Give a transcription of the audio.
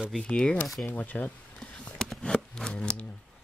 Over here, okay, watch out. And